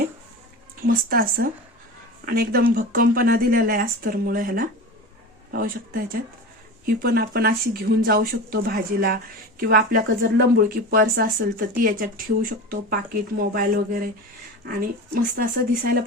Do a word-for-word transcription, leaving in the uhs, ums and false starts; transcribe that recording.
मस्त असं आणि एकदम भक्कमपणा दिलेला आहे अस्तरमुळे ह्याला, पाहू शकता ह्याच्यात. ही पण आपण अशी घेऊन जाऊ शकतो भाजीला, किंवा आपल्याकडे जर लंबुळकी पर्स असेल तर ती याच्यात ठेवू शकतो, पाकिट, मोबाईल वगैरे, आणि मस्त असं दिसायला.